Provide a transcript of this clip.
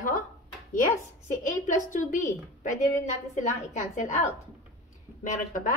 Yes, si A plus 2B. Pwede rin natin silang i-cancel out. Meron pa ba?